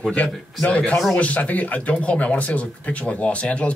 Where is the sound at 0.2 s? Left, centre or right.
Left.